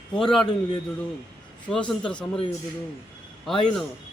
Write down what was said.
పోరాడిన యోధుడు, స్వాతంత్ర సమరయోధుడు. ఆయన.